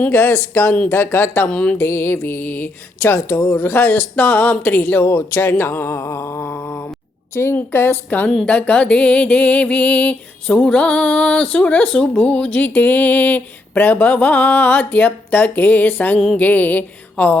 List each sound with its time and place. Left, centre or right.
0.1 s speech: left
1.5 s music: centre
1.8 s speech: left
7.5 s music: left